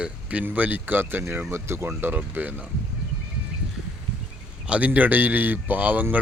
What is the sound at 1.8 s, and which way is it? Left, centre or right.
Speech, right.